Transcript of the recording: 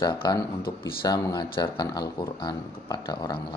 Untuk bisa mengajarkan Al-Quran kepada orang.